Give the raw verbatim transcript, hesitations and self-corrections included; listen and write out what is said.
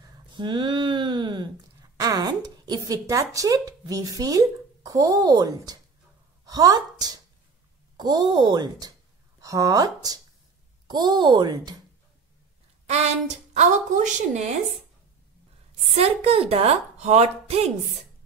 Hmm. And if we touch it, we feel cold. Hot, cold, hot, cold. And our question is, circle the hot things.